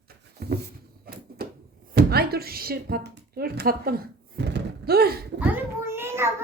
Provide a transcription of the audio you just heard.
Ay dur dur patlama. Dur. Anne bu ne?